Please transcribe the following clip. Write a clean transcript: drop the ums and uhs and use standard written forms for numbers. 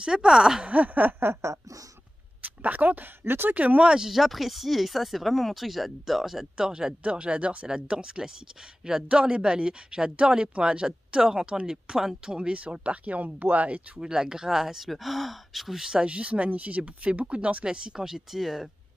Sais pas. Par contre, le truc que moi j'apprécie, et ça c'est vraiment mon truc, j'adore, j'adore, j'adore, j'adore, c'est la danse classique. J'adore les ballets, j'adore les pointes, j'adore entendre les pointes tomber sur le parquet en bois et tout, la grâce, je trouve ça juste magnifique. J'ai fait beaucoup de danse classique quand j'étais